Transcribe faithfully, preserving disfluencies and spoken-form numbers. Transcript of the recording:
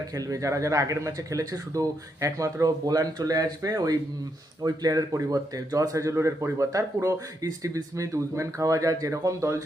খেলবে। যারা যারা আগের ম্যাচে খেলেছে, শুধু একমাত্র বোলান্ড চলে আসবে ওই ওই প্লেয়ারের পরিবর্তে, জস হ্যাজেলউডের পরিবর্তে। আর পুরো স্টিভ স্মিথ, উসমান খাওয়াজা যেরকম দল।